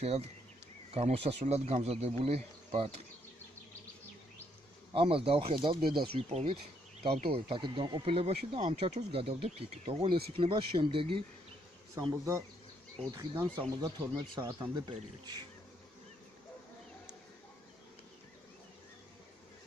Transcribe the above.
გამოსასვლელად გამზადებული ბარტყი. ამას დავხედავ, დედას ვიპოვით, დავტოვებთ აქეთ განყოფილებაში და ამ ჩარჩოს გადავდებთ იქით. ოღონდ ეს იქნება შემდეგი 64-დან 72 საათამდე პერიოდში.